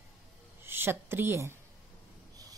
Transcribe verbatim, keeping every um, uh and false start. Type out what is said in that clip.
क्षत्रिय।